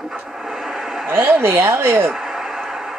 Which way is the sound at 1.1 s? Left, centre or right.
Right.